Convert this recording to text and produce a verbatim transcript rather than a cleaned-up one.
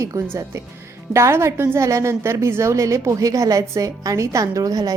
निघून जाते. डाळ वाटून झाल्यानंतर भिजवलेले पोहे घालायचे आणि तांदूळ घालायचे.